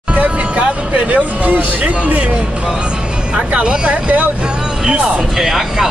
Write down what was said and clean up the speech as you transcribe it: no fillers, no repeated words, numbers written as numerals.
Quer ficar no pneu de jeito nenhum. A calota rebelde. Isso é a calota.